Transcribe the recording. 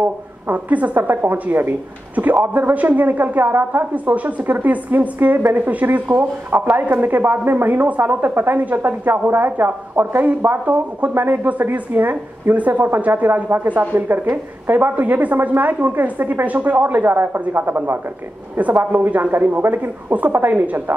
किस स्तर तक पहुंची है अभी। क्योंकि ऑब्जर्वेशन ये निकल के आ रहा था कि social security schemes के बेनिफिशियरीज को अप्लाई करने के बाद में महीनों सालों तक पता ही नहीं चलता कि क्या हो रहा है क्या। और कई बार तो खुद मैंने एक दो स्टडीज की हैं यूनिसेफ और पंचायती राज विभाग के साथ मिल करके, कई बार तो ये भी समझ में आया कि उनके हिस्से की पेंशन कोई और ले जा रहा है फर्जी खाता बनवा करके। ये सब आप लोगों की जानकारी में होगा, लेकिन उसको पता ही नहीं चलता।